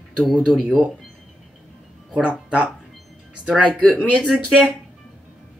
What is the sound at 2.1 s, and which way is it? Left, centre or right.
Speech, centre.